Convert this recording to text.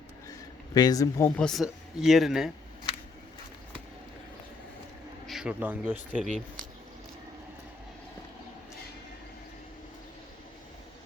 Benzin pompası yerine şuradan göstereyim.